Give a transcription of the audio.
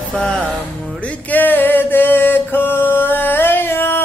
मुड़ के देखो।